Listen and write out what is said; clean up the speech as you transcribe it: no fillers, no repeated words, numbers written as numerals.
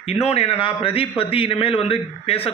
இன்னொன்று என்னன்னா, பிரதீப் பற்றி இனிமேல் வந்து பேச.